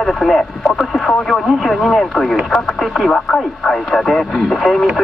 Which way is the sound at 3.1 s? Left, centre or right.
Centre.